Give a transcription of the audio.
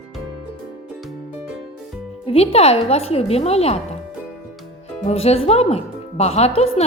Вітаю вас, любі малята! Ми вже з вами багато знаємо.